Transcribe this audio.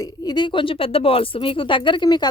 ఇది కొంచెం పెద్ద బాల్స్, మీకు దగ్గరికి మీకు.